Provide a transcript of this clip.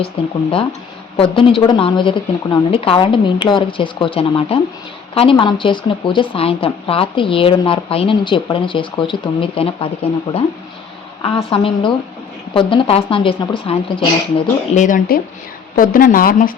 తినకుండా పొద్దున్న నుంచి కూడా నాన్ వెజ్ అయితే తినకుండా ఉండండి. కావాలంటే మీ ఇంట్లో వరకు చేసుకోవచ్చు అన్నమాట. కానీ మనం చేసుకునే పూజ సాయంత్రం రాత్రి 7:30 పైన నుంచి ఎప్పుడైనా చేసుకోవచ్చు, 9కైనా 10కైనా కూడా. ఆ సమయంలో పొద్దున్న తలస్నానం చేసినప్పుడు సాయంత్రం చేయనవసరం లేదు. లేదంటే పొద్దున నార్మల్.